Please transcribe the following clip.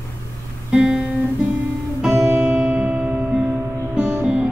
(no speech)